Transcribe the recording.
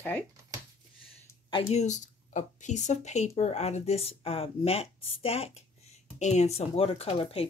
Okay. I used a piece of paper out of this mat stack and some watercolor paper.